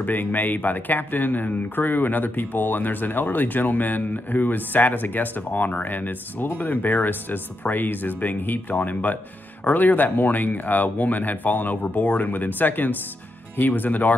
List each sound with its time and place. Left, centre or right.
0.0 s speech: left